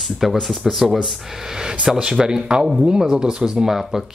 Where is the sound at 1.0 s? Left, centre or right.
Centre.